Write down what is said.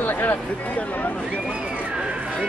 La cara.